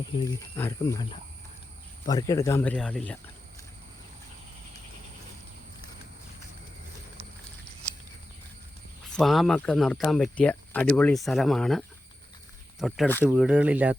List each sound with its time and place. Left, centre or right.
0.3 s speech: centre
9.1 s speech: centre
12.8 s speech: centre